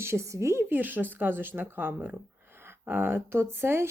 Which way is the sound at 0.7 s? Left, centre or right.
Right.